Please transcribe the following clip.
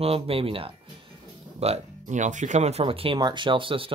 Well, maybe not. But, you know, if you're coming from a Kmart shelf system,